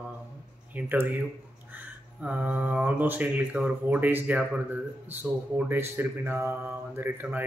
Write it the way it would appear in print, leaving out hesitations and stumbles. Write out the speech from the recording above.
Interview. Almost எங்களுக்கு ஒரு 4 days gap இருந்தது. ஸோ 4 டேஸ் திருப்பி நான் வந்து ரிட்டர்ன்.